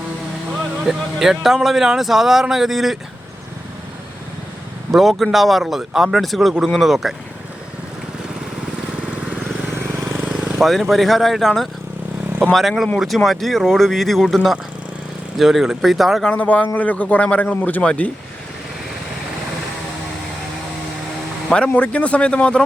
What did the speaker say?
എട്ടാം വളവിലാണ് സാധാരണഗതിയിൽ ബ്ലോക്ക് ഉണ്ടാവാറുള്ളത്, ആംബുലൻസുകൾ കുടുങ്ങുന്നതൊക്കെ. അപ്പോൾ അതിന് പരിഹാരമായിട്ടാണ് ഇപ്പം മരങ്ങൾ മുറിച്ച് മാറ്റി റോഡ് വീതി കൂട്ടുന്ന ജോലികൾ. ഇപ്പോൾ ഈ താഴെ കാണുന്ന ഭാഗങ്ങളിലൊക്കെ കുറേ മരങ്ങൾ മുറിച്ച് മാറ്റി. മരം മുറിക്കുന്ന സമയത്ത് മാത്രം.